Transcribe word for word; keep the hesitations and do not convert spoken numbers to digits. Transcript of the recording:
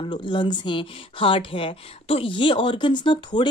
Lungs हैं, heart है, तो ये ऑर्गन्स ना थोड़े।